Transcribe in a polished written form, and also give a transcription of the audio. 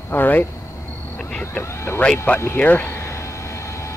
All right, hit the right button here.